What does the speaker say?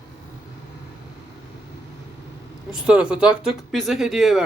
Üst tarafı taktık. Bize hediye verdi.